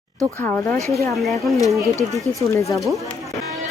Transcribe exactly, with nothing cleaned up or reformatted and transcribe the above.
তো খাওয়া দাওয়া সেরে আমরা এখন মেন গেটের দিকে চলে যাব।